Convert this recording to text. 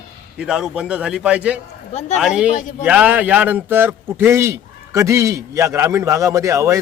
ही दारू बंद झाली पाहिजे. बंद झाली आणि पाहिजे, बंद. यानंतर कुठेही कधीही या ग्रामीण भागामध्ये अवैध.